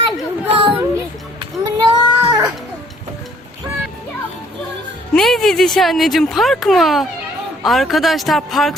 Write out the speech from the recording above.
Ne diş anneciğim, park mı? Arkadaşlar, park.